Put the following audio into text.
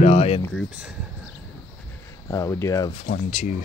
Die in groups. We do have 1, 2,